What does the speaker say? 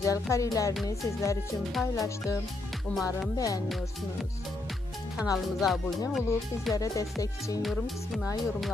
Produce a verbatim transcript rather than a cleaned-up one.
Güzel karelerini sizler için paylaştım. Umarım beğeniyorsunuz. Kanalımıza abone olup bizlere destek için yorum kısmına yorumlar.